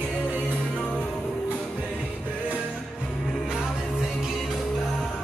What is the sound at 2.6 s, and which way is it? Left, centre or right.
Music, centre.